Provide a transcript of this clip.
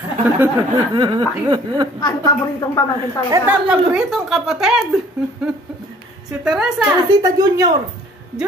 Ang paboritong pamangkin talaga. Ito ang paboritong kapatid. Si Teresa. Teresita Junior.